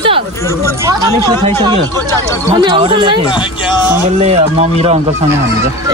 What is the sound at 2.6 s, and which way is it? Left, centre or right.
Speech, centre.